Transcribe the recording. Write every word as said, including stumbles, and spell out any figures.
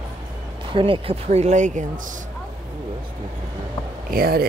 Printed capri leggings. Ooh, that's sneaky good. Yeah, it